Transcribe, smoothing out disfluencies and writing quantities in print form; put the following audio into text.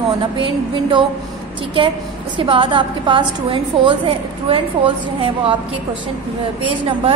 On a window, ठीक है। उसके बाद आपके पास true and false है। True and false जो है वो आपके question page number